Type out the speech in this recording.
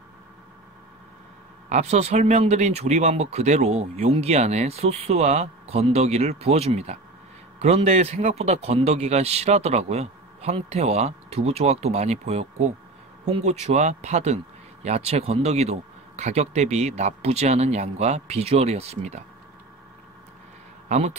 앞서 설명드린 조리 방법 그대로 용기 안에 소스와 건더기를 부어줍니다. 그런데 생각보다 건더기가 실하더라고요. 황태와 두부 조각도 많이 보였고 홍고추와 파 등 야채 건더기도 가격 대비 나쁘지 않은 양과 비주얼이었습니다. 아무튼.